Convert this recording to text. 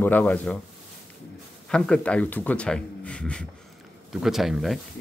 뭐라고 하죠? 한 끗, 아이고 두 끗 차이. 두 끗 차이입니다.